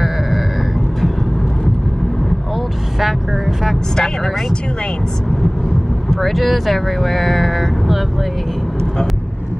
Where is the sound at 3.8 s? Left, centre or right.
Centre.